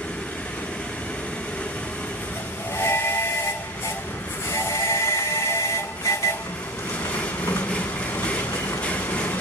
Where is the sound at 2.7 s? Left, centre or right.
Left.